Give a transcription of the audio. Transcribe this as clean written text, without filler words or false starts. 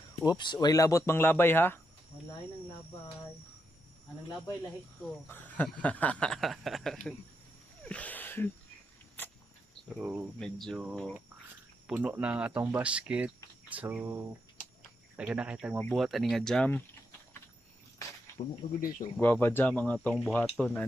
Oops, way labot bang labay ha? Walay nang labay. Anang labay lahi ko. So medyo puno na ang atong basket. So daghan na kay tag mabuhat ani nga jam. Puno na gud siya. Guava jam ang atong buhaton.